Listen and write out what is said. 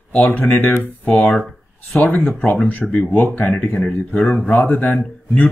Alternative for solving the problem should be work kinetic energy theorem rather than